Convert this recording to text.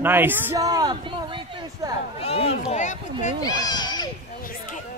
Nice. Job. Come on, Reed, finish that.